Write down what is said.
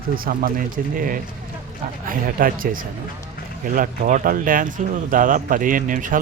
సంబంధించింది అటాచ్ చేశాను. ఇలా టోటల్ డ్యాన్సు దాదాపు 15 నిమిషాలు.